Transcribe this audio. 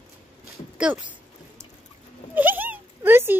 Goose. Lucy.